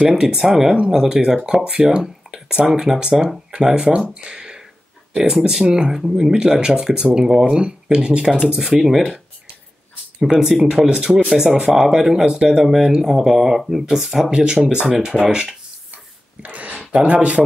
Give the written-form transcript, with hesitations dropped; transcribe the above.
Klemmt die Zange, also dieser Kopf hier, der Zangenknapser, Kneifer, der ist ein bisschen in Mitleidenschaft gezogen worden, bin ich nicht ganz so zufrieden mit. Im Prinzip ein tolles Tool, bessere Verarbeitung als Leatherman, aber das hat mich jetzt schon ein bisschen enttäuscht. Dann habe ich von